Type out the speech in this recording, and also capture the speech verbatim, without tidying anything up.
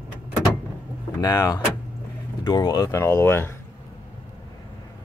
Now the door will open all the way.